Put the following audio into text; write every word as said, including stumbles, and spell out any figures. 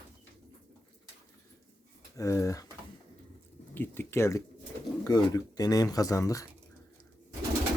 Ee, gittik geldik, gördük, deneyim kazandık.